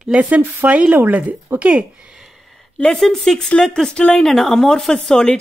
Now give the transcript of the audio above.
Lesson 5ல உள்ளது. Okay, lesson 6ல crystalline and amorphous solid.